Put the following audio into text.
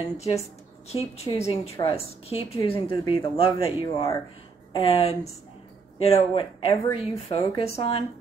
And just keep choosing trust, keep choosing to be the love that you are. And, you know, whatever you focus on,